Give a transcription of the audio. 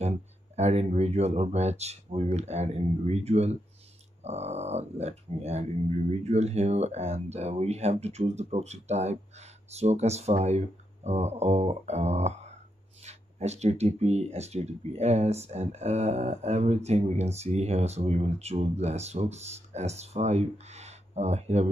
Can add individual or batch. We will add individual. Let me add individual here, and we have to choose the proxy type, SOCKS5 or HTTP, HTTPS, and everything we can see here. So we will choose the SOCKS S5. Here.